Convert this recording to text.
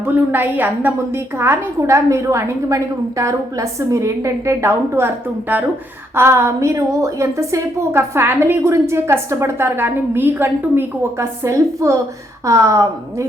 డబ్బులు ఉన్నాయి, అందం ఉంది, కానీ కూడా మీరు అణిగిమణిగి ఉంటారు. ప్లస్ మీరు ఏంటంటే down to earth ఉంటారు. మీరు ఎంతసేపు ఒక ఫ్యామిలీ గురించే కష్టపడతారు, కానీ మీకంటూ మీకు ఒక సెల్ఫ్.